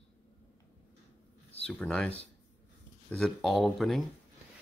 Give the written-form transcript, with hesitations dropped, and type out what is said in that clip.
Super nice. Is it all opening?